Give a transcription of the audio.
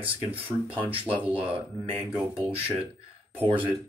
Mexican fruit punch level mango bullshit, pours it.